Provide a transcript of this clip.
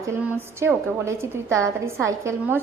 Cycle মুছছে, ওকে বলেছি তুই তাড়াতাড়ি সাইকেল মোছ।